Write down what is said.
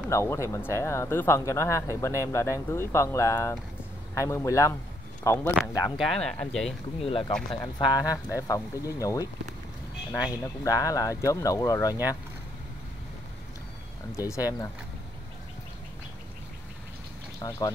Nụ thì mình sẽ tưới phân cho nó ha. Thì bên em là đang tưới phân là 20-15 cộng với thằng đạm cá nè anh chị, cũng như là cộng thằng alpha ha, để phòng cái giấy nhủi. Hôm nay thì nó cũng đã là chớm nụ rồi rồi nha anh chị xem nè. Còn.